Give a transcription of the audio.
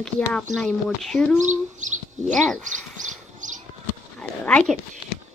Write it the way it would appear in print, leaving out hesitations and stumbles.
किया अपना इमोट शुरू। Yes, I like it.